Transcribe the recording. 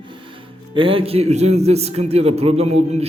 Eğer ki üzerinizde sıkıntı ya da problem olduğunu